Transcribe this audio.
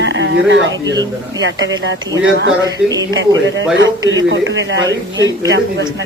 இரையாகியிருந்தனர். යට වෙලා තියෙනවා. உயர்தரத்தில் ඒ පැතිවල இம்முறை பயோ பிரிவிலே කට්ටිය කොටු වෙලා பரீட்சை ඉන්නේ. ජම්බු.